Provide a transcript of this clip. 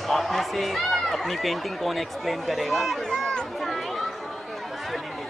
आप में से अपनी पेंटिंग कौन एक्सप्लेन करेगा? What's your name?